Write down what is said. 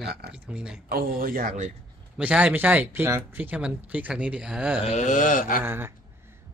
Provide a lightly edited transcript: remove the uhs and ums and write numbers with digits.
พลิกทางนี้หน่อย โอ้ยยากเลย ไม่ใช่ไม่ใช่พลิก นะ พลิกให้มันพลิกทางนี้ดิเออ เอออ่ะ